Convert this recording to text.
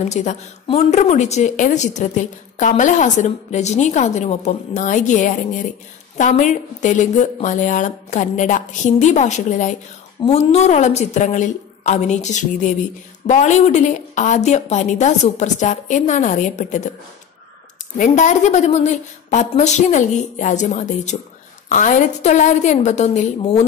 ചെയ്ത മുണ്ട്രു മുടിച്ച് എന്ന ചിത്രത്തിൽ കമലഹാസനും രജനീകാന്തിനുമൊപ്പം നായികയായി അരങ്ങേറി. തമിഴ്, തെലുങ്ക്, മലയാളം, കന്നഡ, ഹിന്ദി ഭാഷകളിലായി 300ഓളം ചിത്രങ്ങളിൽ അഭിനയിച്ച ശ്രീദേവി ബോളിവുഡിലെ ആദ്യ വനിതാ സൂപ്പർ സ്റ്റാർ എന്നാണ് അറിയപ്പെട്ടത്. 2013 പത്മശ്രീ നൽകി രാജ്യം ആദരിച്ചു. 1981 മൂന്നാം